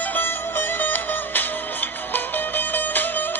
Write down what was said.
(no speech)